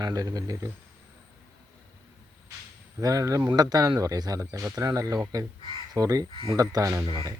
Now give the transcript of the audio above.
ഒരു വലിയൊരു അതാണ് മുണ്ടത്താനം എന്ന് പറയും സ്ഥലത്തെ. പത്തനാടല്ല, ഓക്കെ സോറി, മുണ്ടത്താനം എന്ന് പറയും.